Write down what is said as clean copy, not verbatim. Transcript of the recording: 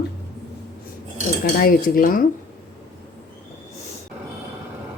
ஒரு கடாய் வச்சுக்கலாம்.